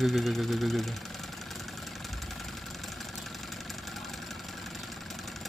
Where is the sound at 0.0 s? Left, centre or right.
Centre.